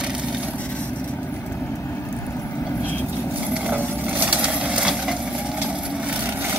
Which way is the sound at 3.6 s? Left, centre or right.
Right.